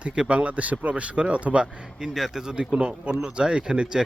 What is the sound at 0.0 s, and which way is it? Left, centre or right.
Speech, right.